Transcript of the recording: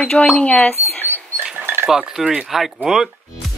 For joining us. Vlog 3, hike 1.